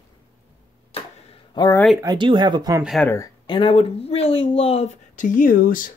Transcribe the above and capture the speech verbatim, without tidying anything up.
All right, I do have a pump header, and I would really love to use